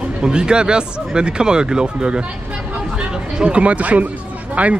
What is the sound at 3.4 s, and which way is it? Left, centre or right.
Speech, right.